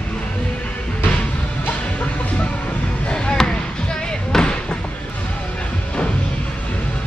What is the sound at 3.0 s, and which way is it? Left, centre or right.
Basketball bounce, left.